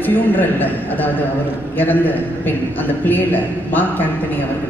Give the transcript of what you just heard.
ஃபியூனரல்ல, அதாவது அவர் இறந்த பின் அந்த பிளேல மார்க் ஆந்தனி அவர்கள்.